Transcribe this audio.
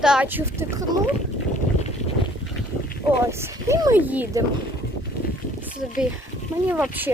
Дачу втикну. Ось. І ми їдемо собі. Мені взагалі.